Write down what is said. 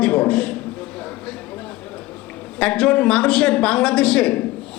দিবস। একজন মানুষের বাংলাদেশে।